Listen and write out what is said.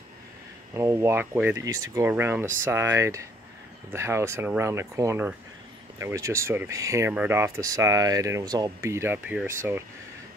An old walkway that used to go around the side of the house and around the corner that was just sort of hammered off the side, and it was all beat up here, so.